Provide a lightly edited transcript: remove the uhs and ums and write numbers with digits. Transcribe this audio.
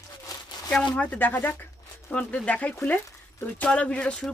কেমন হয় তো দেখা যাক, তোমাদের দেখাই খুলে। তো চলো ভিডিওটা শুরু।